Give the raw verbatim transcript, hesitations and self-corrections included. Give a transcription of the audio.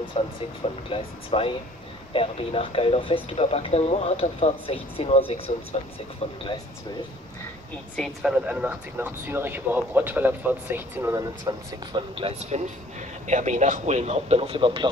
Zwanzig von Gleis zwei, R B nach Gaildorf West über Backnang-Murrhardt Abfahrt sechzehn Uhr sechsundzwanzig von Gleis zwölf, I C zweihunderteinundachtzig nach Zürich über Hopp-Rottweil Abfahrt sechzehn Uhr neunundzwanzig von Gleis fünf, R B nach Ulm Hauptbahnhof über Ploch.